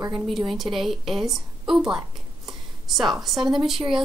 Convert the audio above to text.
We're going to be doing today is Oobleck. So, some of the materials